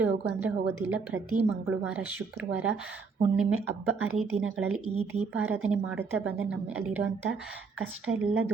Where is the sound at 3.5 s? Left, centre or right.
Right.